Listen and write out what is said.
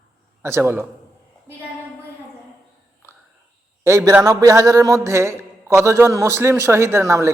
আচ্ছা বলো। 92,000। এই 92,000-এর মধ্যে কতজন মুসলিম শহীদের নাম?